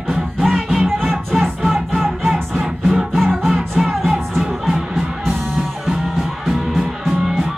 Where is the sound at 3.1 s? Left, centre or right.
Centre.